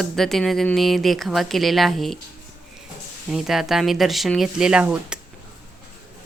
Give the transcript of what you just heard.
पद्धतीने त्यांनी देखावा केलेला आहे. आणि इथं आता आम्ही दर्शन घेतलेलं आहोत.